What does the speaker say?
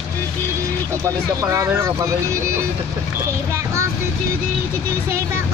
Kapatid na panganay yung kapatid. Save at lost, do do do do do, save at.